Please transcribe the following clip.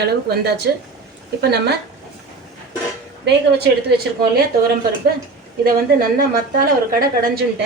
அளவுக்கு வந்தாச்சு. இப்போ நம்ம வேக வச்சு எடுத்து வச்சுருக்கோம் இல்லையா துவரம் பருப்பு, இதை வந்து நல்லா மத்தால ஒரு கடை கடைஞ்சுட்டேன்.